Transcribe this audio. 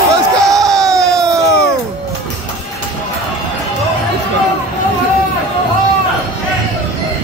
Let's go!